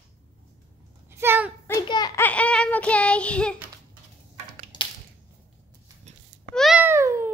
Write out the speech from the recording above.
Found, like, I'm okay. Woo!